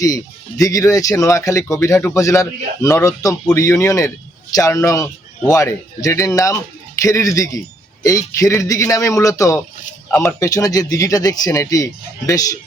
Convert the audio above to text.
দিঘি রয়েছে নোয়াখালী কবিরহাট উপজেলার নরোত্তমপুর ইউনিয়নের ৪ নং ওয়ার্ডে, যেটির নাম খেরির দিঘি। এই খেরির দিঘি নামে মূলত আমার পেছনে যে দিঘিটা দেখছেন, এটি বেশ